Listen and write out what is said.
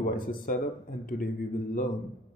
Devices Setup, and today we will learn